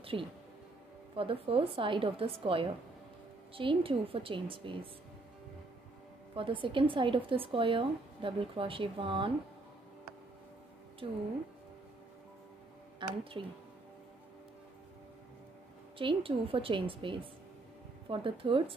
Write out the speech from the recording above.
3 for the first side of the square. Chain 2 for chain space. For the second side of the square, double crochet 1, 2 and 3. Chain 2 for chain space. For the third